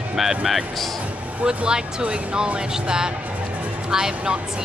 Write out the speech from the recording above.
Mad Max. Would like to acknowledge that I have not seen